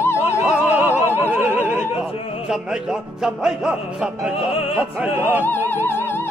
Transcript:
Sameia, Sameia, Sameia, Sameia.